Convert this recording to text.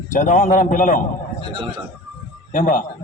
చేద్దాం అందరం పిల్లలు. ఏం బా?